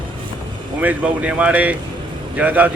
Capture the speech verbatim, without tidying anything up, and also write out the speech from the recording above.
Umesh Bhau Nemade, Jalgaon.